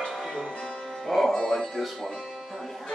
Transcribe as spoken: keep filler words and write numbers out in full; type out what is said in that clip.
Oh, I like this one. Oh, yeah.